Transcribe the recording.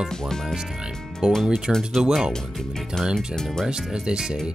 One last time. Boeing returned to the well one too many times, and the rest, as they say,